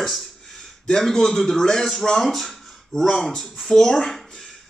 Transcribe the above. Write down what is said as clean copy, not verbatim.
Rest. Then we're going to do the last round, round 4.